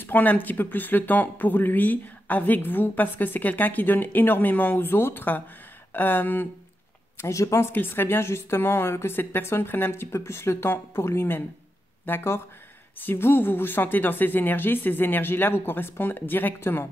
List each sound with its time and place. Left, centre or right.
0.0 s speech: left
7.2 s speech: left
7.7 s speech: left